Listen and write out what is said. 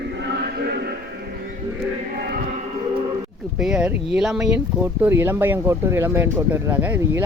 பெயர் இளமையின் கோட்டூர், இளம்பையன் கோட்டூர், இளம்பையன் கோட்டூர்ன்றாங்க. இது.